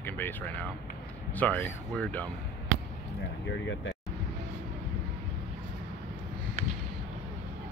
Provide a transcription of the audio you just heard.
Base right now. Sorry, we're dumb. Yeah, you already got that.